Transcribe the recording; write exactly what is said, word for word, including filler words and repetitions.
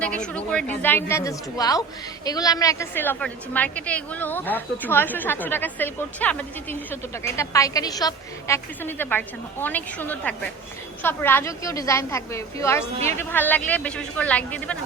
থেকে শুরু করে ডিজাইনটা জাস্ট ওয়াও। এগুলো আমরা একটা সেল অফার দিচ্ছি। মার্কেটে এগুলো ছয়শো সাতশো টাকা সেল করছে, আমরা দিচ্ছি তিনশো সত্তর টাকা। এটা পাইকারি সব, এক পিসও নিতে পারছেন। অনেক সুন্দর থাকবে, সব রাজকীয় ডিজাইন থাকবে। ভিউয়ার্স, ভিডিওটি ভালো লাগলে বেশি বেশি করে লাইক দিয়ে দেবেন।